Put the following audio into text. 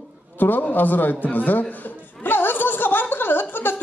Туурабы? Азыр айттыңыз да. Мына өзүңүзгө бардык эле өткөндө.